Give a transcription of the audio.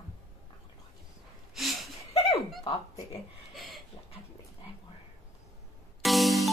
বাপেকে।